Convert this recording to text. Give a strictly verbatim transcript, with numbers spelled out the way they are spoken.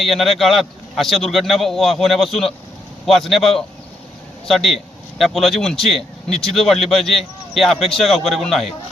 येणाऱ्या काळात अशा दुर्घटना होण्यापासून वाचण्यासाठी या पुलाची उंची निश्चितच वाढली पाहिजे, ही अपेक्षा गावकऱ्याकडून आहे.